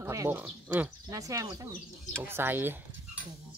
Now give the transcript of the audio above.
ผักบุ้ง นาแซงบ่จัง สงสัย